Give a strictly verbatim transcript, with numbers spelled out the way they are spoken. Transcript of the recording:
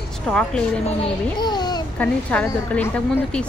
Stock లేదేమో maybe, కానీ చాలా దొరకలేదు. ఇంతకుముందు తీసు.